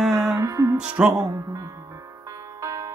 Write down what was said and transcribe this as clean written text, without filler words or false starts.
Am strong.